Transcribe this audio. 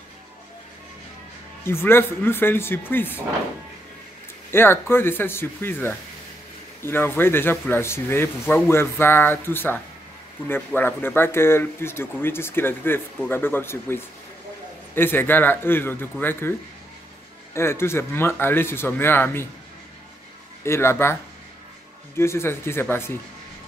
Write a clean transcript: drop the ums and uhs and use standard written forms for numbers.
Il voulait lui faire une surprise. Et à cause de cette surprise-là, il a envoyé des gens pour la surveiller, pour voir où elle va, tout ça. Pour ne pas qu'elle puisse découvrir tout ce qu'il a été programmé comme surprise. Et ces gars-là, eux, ils ont découvert que elle est tout simplement allée chez son meilleur ami. Et là-bas, Dieu sait ce qui s'est passé.